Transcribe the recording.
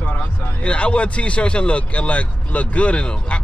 You know, I wear t-shirts and look good in them.